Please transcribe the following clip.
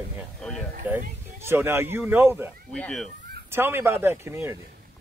Oh, yeah. Okay. So now you know them. We do. Tell me about that community.